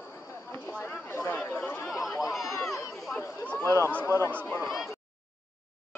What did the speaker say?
Split them, split them, split them.